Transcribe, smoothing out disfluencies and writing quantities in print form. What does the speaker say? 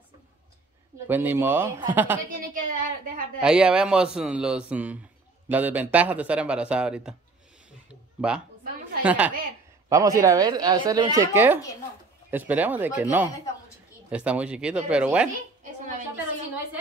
Pues ni modo. Le tiene que dejar de Ahí ya vemos las desventajas de estar embarazada ahorita. Va. Vamos a ir a ver. Vamos a ir a ver, a hacerle un chequeo. Que no. Esperemos de que no. Está muy chiquito. Está muy chiquito, pero bueno. Sí, es una bendición. Pero si no es